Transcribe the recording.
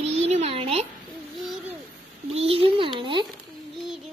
ഗ്രീനുമാണ്.